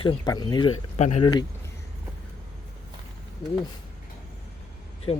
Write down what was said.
เครื่องปั่นนี้เลยปั่นไฮดรอลิก โอ้ เครื่อง